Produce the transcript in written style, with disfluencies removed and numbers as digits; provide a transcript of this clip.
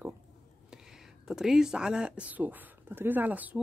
تطريز على الصوف. تطريز على الصوف.